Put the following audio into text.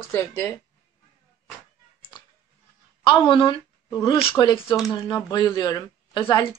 Sevdi. Avon'un ruj koleksiyonlarına bayılıyorum. Özellikle